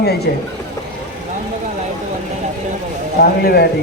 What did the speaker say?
घ्यायचे. चांगली बॅटिंग.